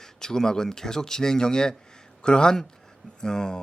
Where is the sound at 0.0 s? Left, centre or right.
Centre.